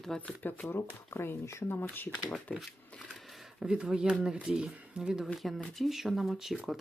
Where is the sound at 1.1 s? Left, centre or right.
Left.